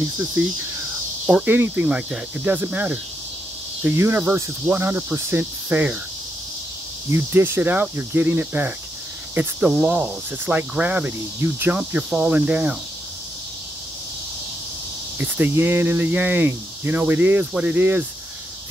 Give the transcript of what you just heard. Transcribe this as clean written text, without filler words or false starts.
Ecstasy or anything like that. It doesn't matter. The universe is 100% fair. You dish it out, you're getting it back. It's the laws. It's like gravity. You jump, you're falling down. It's the yin and the yang. You know, it is what it is.